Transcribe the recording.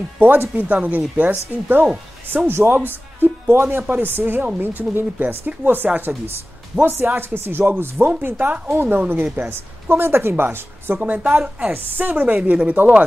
Pode pintar no Game Pass. Então, são jogos que podem aparecer realmente no Game Pass. O que que você acha disso? Você acha que esses jogos vão pintar ou não no Game Pass? Comenta aqui embaixo. Seu comentário é sempre bem-vindo, Mitológico.